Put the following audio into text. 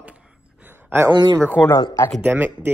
I only record on academic days.